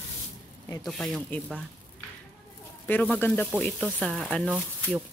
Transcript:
Ito pa yung iba. Pero maganda po ito sa ano, yung